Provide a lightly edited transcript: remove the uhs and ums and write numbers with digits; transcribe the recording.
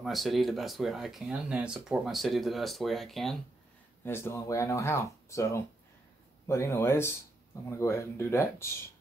My city the best way I can and support my city the best way I can. And it's the only way I know how. So, but anyways, I'm going to go ahead and do that.